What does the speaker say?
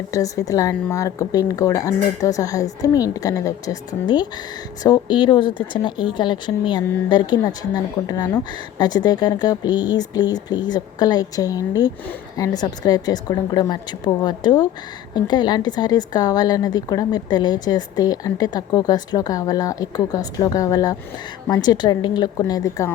Address with landmark, pin code అన్నిటితో సహా ఇస్తే మీ ఇంటికి అనేది వచ్చేస్తుంది. సో ఈరోజు తెచ్చిన ఈ కలెక్షన్ మీ అందరికీ నచ్చింది అనుకుంటున్నాను. నచ్చితే కనుక please please please ఒక్క లైక్ చేయండి అండ్ సబ్స్క్రైబ్ చేసుకోవడం కూడా మర్చిపోవద్దు. ఇంకా ఎలాంటి శారీస్ కావాలన్నది కూడా మీరు తెలియజేస్తే, అంటే తక్కువ కాస్ట్లో కావాలా, ఎక్కువ కాస్ట్లో కావాలా, మంచి ట్రెండింగ్ లుక్ అనేది.